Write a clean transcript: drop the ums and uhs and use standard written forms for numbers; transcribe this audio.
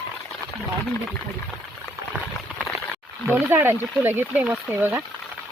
अजून घेते थोडी. दोन्ही झाडांची फुलं घेतले मस्त आहे बघा.